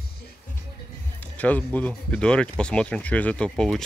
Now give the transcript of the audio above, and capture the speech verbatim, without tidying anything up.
Сейчас буду пидорить, посмотрим, что из этого получится.